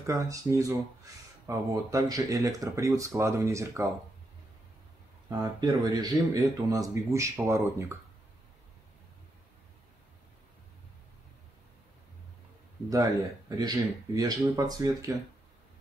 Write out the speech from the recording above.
Снизу. Вот, также электропривод складывания зеркал. Первый режим — это у нас бегущий поворотник. Далее режим вежливой подсветки.